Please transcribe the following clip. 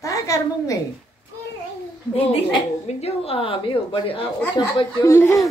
Ta karmunge. Oh, minjo ah, bio bali ah, o chapa jo.